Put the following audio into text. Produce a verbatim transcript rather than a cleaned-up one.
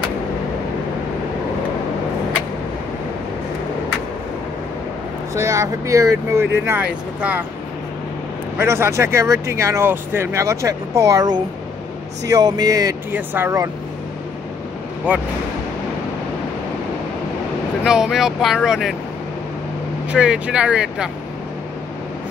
So you have to bear with me with the noise because I just check everything and house still. Me I go check my power room, see how my A T S I run. But so now me up and running. Three generator.